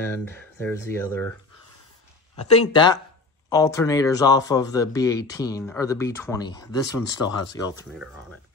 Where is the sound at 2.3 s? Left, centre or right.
Centre.